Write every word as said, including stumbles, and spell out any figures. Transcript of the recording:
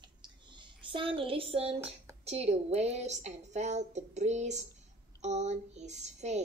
Sun listened to the waves and felt the breeze on his face.